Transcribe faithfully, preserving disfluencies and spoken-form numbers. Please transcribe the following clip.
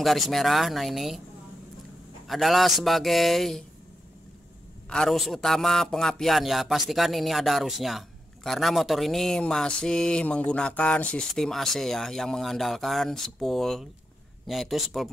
Garis merah, nah ini adalah sebagai arus utama pengapian ya. Pastikan ini ada arusnya, karena motor ini masih menggunakan sistem A C ya, yang mengandalkan spoolnya itu spool.